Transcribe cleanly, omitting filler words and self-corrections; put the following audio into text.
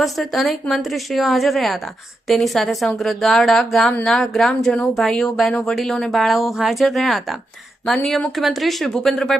ઉપસ્થિત અનેક મંત્રીશ્રીઓ હાજર રહ્યા હતા. તેની સાથે સમગ્ર દાવડા ગામના ગ્રામજનો, ભાઈઓ, બહેનો, વડીલો અને બાળાઓ હાજર રહ્યા હતા. માનનીય મુખ્યમંત્રી શ્રી ભૂપેન્દ્રભાઈ